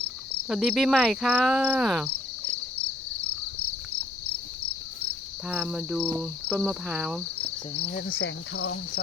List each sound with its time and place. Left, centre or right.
0.4 s speech: centre
5.5 s speech: centre
7.7 s cricket: left
8.2 s cricket: left